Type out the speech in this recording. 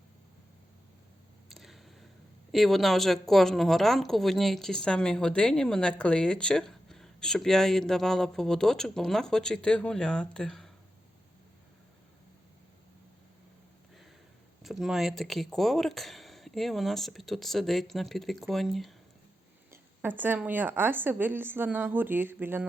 І вона вже кожного ранку в одній і тій самій годині мене кличе, щоб я їй давала поводочок, бо вона хоче йти гуляти. Тут має такий коврик, і вона собі тут сидить на підвіконні. А це моя Ася вилізла на горіх біля.